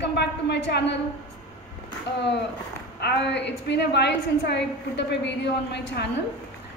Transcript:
Welcome back to my channel. It's been a while since I put up a video on my channel.